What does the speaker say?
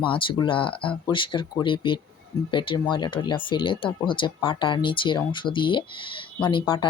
মাছগুলা পরিষ্কার করে পেটের ময়লা টয়লা ফেলে তারপর হচ্ছে পাটার নিচের অংশ দিয়ে, মানে পাটা।